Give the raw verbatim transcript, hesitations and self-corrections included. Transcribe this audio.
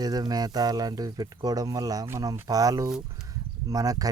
ఏదో మేత అలాంటివి పెట్టుకోవడం వల్ల మనం పాలు మన.